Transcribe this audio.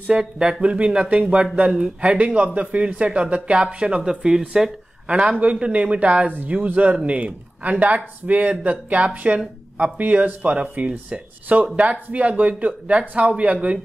Set that will be nothing but the heading of the field set or the caption of the field set, and I'm going to name it as username, and that's where the caption appears for a field set. So that's how we are going